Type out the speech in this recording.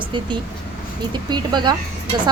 असते ती. इथे पीठ बघा जसा.